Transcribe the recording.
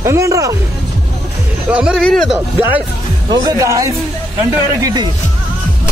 എങ്ങോട്ടാ അമ്മ വീഡിയോ എടുത്തോ? ഗായ്സ് നോക്ക് ഗായ്സ്, രണ്ടുപേരെ കിട്ടി.